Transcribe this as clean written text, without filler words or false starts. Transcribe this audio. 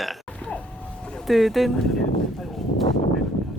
뜨든.